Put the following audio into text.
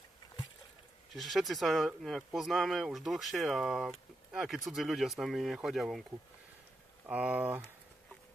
Čiže všetci sa nejak poznáme už dlhšie a nejakí cudzí ľudia s nami nechodia vonku. A